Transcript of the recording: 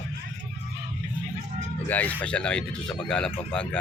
So guys, pasyal na kayo dito sa Magalang, Pampanga.